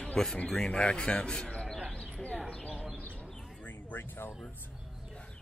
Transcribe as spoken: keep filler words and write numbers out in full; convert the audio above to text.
With some green accents. Green brake calipers.